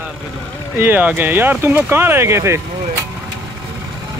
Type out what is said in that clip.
ये आ गए हैं। यार तुम लोग कहाँ रह गए थे?